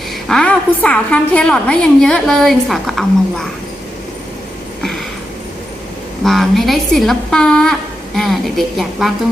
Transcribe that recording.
อ้าวครูสาวทำแครอทไว้อย่างเยอะเลยครูสาวก็เอามาวาง วางให้ได้ศิลปะ เด็กๆอยากวางตรง